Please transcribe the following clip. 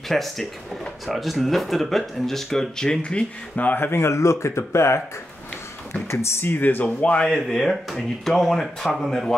Plastic. So I just lift it a bit and just go gently. Now, having a look at the back, you can see there's a wire there, and you don't want to tug on that wire.